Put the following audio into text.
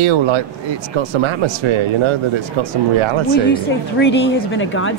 Like it's got some atmosphere, you know, that it's got some reality. Would you say 3D has been a godsend?